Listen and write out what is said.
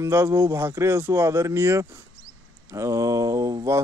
रामदास भाऊ भाकरे असो, आदरणीय.